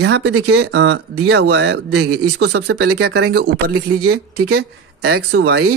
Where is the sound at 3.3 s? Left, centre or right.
Right.